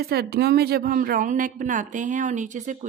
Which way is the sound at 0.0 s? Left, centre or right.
Right.